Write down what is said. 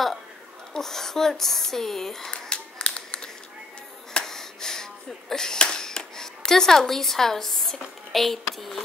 Let's see. This at least has 80.